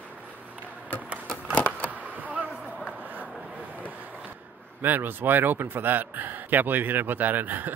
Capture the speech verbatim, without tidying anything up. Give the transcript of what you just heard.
Man was wide open for that. Can't believe he didn't put that in.